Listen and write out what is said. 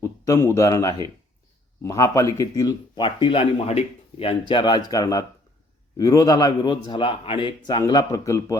उत्तम उदाहरण आहे. महापालिकेतील पाटील आणि महाडिक यांच्या राजकारणात विरोधाला विरोध झाला आणि एक चांगला प्रकल्प.